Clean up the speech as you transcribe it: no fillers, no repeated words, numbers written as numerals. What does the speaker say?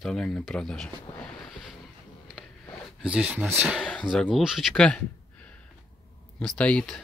Выставляем на продажу. Здесь у нас заглушечка стоит.